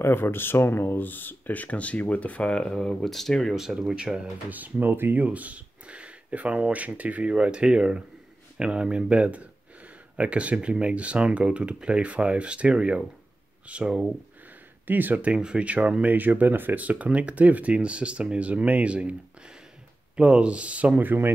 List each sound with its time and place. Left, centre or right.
0.0 s speech: left
2.5 s speech: centre
3.5 s speech: centre
4.5 s speech: right
5.2 s speech: right
7.3 s speech: centre
14.9 s speech: right
15.2 s speech: right
21.0 s speech: right